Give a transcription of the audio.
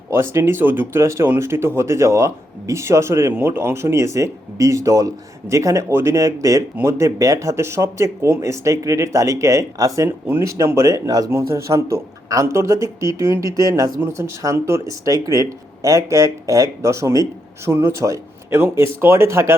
West Indies ও যুক্তরাষ্ট্রে অনুষ্ঠিত হতে যাওয়া বিশ্ব আসরের মোট অংশ নিয়েছে 20 দল, যেখানে অধিনায়কদের মধ্যে ব্যাট হাতে সবচেয়ে কম স্ট্রাইক রেটের তালিকায় আছেন 19 নম্বরে নাজমুল হোসেন শান্ত। আন্তর্জাতিক টি-20তে নাজমুল হোসেন শান্তর স্ট্রাইক রেট 111.06 এবং স্কোয়াডে থাকা।